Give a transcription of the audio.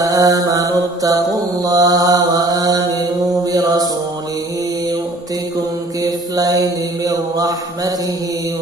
آمنوا اتقوا الله وآمنوا برسوله يؤتكم كفلين من رحمته.